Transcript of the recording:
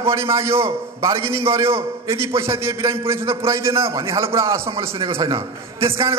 बढी माग्यो, बार्गेनिङ गर्यो, यदि पैसा दिए बिरामी पुऱ्याइन्छ त पुऱ्याइँदैन भन्ने खालको कुरा आजसम्म मैले सुनेको छैन। त्यस कारण।